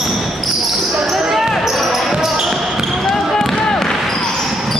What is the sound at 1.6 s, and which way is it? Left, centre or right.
Basketball bounce, centre.